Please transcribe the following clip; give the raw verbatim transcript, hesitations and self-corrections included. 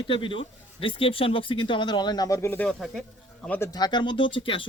একটা video description বক্সে কিন্তু আমাদের অনলাইন নাম্বারগুলো দেওয়া থাকে। আমাদের ঢাকার মধ্যে হচ্ছে ক্যাশ।